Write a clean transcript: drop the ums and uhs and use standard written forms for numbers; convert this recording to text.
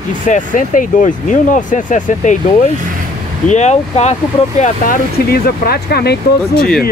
De 62, 1962, e é o carro que o proprietário utiliza praticamente todos os dias.